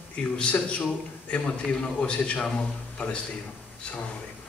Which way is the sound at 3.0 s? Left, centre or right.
Left.